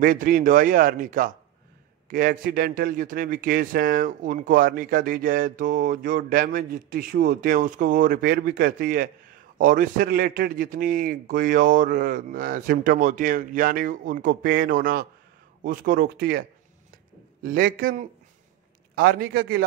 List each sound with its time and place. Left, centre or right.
0.0 s a man's voice: right